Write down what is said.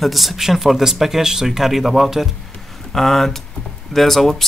The description for this package, so you can read about it. And there's a